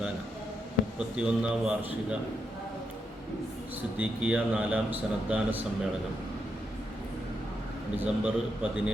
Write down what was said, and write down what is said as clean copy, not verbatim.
31-ാം വാർഷിക സിദ്ദീഖിയ നാലാം സനദ്ദാന സമ്മേളനം ഡിസംബർ 17.